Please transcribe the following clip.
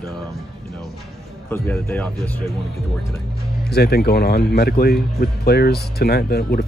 You know, because we had a day off yesterday, we want to get to work today. Is anything going on medically with players tonight that would